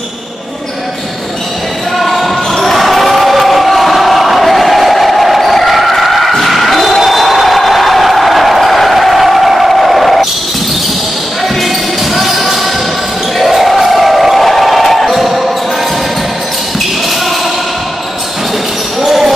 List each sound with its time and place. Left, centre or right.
2.0 s basketball bounce: centre
6.4 s music: centre
7.0 s a sound: centre
11.4 s basketball bounce: centre
13.4 s crowd: centre
18.9 s basketball bounce: centre